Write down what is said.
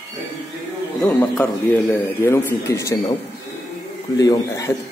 هذا هو المقر ديالهم فين كيجتمعوا كل يوم أحد.